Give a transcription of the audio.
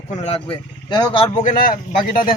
লাগবে। যাই হোক, আর বকে না, বাকিটা।